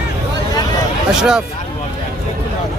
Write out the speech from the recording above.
Ashraf.